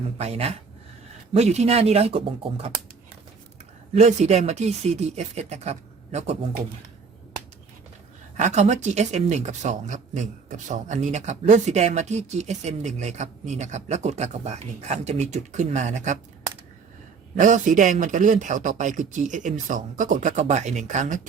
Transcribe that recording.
ลงไปนะ เมื่ออยู่ที่หน้านี้แล้วให้กดวงกลมครับ เลื่อนสีแดงมาที่ CDFS นะครับ แล้วกดวงกลม หาคำว่า GSM 1 กับ 2 ครับ 1 กับ 2 อันนี้นะครับ เลื่อนสีแดงมาที่ GSM 1 เลยครับ นี่นะครับ แล้วกดกากบาทหนึ่งครั้งจะมีจุดขึ้นมานะครับ แล้วสีแดงมันก็เลื่อนแถวต่อไปคือ GSM 2 ก็กดกากบาทอีกหนึ่งครั้งนะ